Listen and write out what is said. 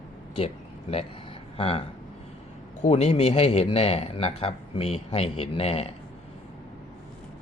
7 และ 5 คู่นี้มีให้เห็นแน่นะครับ มีให้เห็นแน่